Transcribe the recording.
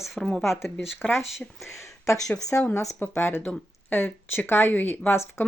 Сформувати більш краще. Так що все у нас попереду. Чекаю вас в коментарях.